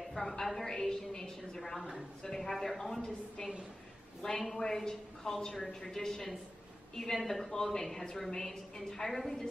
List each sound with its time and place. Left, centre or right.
0.1 s a woman's voice: centre
4.6 s a woman's voice: centre